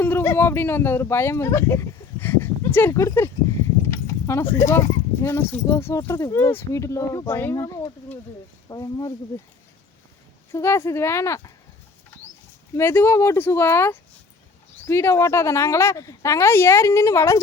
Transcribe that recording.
விழுந்துருவோமோ அப்படின்னு வந்த ஒரு பயம் இருக்கு. சரி கொடுத்துரு. ஆனால் சுகா, ஏன்னா சுகாஸ் ஓட்டுறது எவ்வளோ ஸ்பீடில் பயமாக இருக்குது. சுகாஸ் இது வேணாம், மெதுவாக ஓட்டு சுகாஸ், ஸ்பீடாக ஓட்டாத. நாங்களாம் ஏறி நின்று வளைஞ்சு.